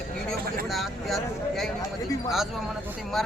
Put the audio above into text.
Video बघितला, त्या त्या व्हिडिओमध्ये आजोबा म्हणत होते.